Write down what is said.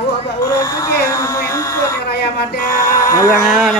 Bak ureueng sugih meumeueungkot raya mata. Maulang,